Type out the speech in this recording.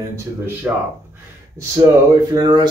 Into the shop. So if you're interested